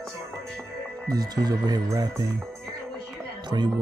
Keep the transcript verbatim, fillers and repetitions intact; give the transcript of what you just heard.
These dudes over here rapping. Pretty.